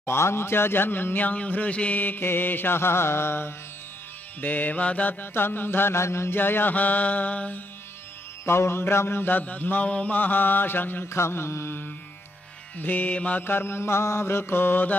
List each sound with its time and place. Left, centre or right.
0.0 s a man's voice: left
4.4 s mantra: left
5.2 s a man's voice: left
6.3 s mantra: left
8.5 s mantra: left
11.1 s mantra: left
12.7 s mantra: left
13.4 s a man's voice: left